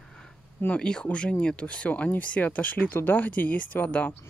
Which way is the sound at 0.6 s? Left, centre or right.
Centre.